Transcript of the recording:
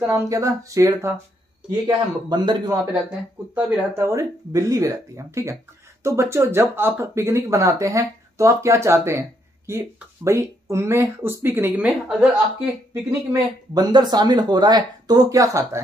नाम क्या था? शेर था। ये क्या है? बंदर भी वहां पे रहते हैं, कुत्ता भी रहता है और बिल्ली भी रहती है, ठीक है। तो बच्चों जब आप पिकनिक बनाते हैं तो आप क्या चाहते हैं कि भाई उनमें, उस पिकनिक में, अगर आपके पिकनिक में बंदर शामिल हो रहा है तो वो क्या खाता है?